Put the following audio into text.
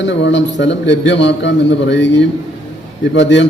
വേണം, സ്ഥലം ലഭ്യമാക്കാം എന്ന് പറയുകയും ഇപ്പോൾ അദ്ദേഹം.